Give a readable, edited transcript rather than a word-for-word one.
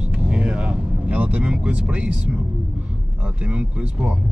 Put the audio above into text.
Yeah. Ela tem mesmo coisa para isso, meu. Ela tem mesmo coisa, pô.